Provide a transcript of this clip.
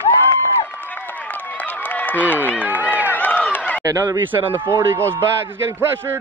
Another reset on the 40, goes back, he's getting pressured.